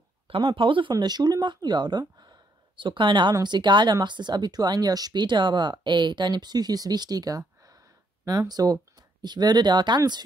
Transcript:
Kann man Pause von der Schule machen? Ja, oder? So, keine Ahnung, ist egal, dann machst du das Abitur ein Jahr später, aber ey, deine Psyche ist wichtiger. Ne? So, ich würde da ganz